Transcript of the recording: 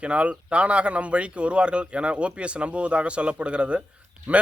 தானாக நம் வழிக்கு வருவார்கள் என ஓபிஎஸ் நம்புவதாக சொல்லப்படுகிறது.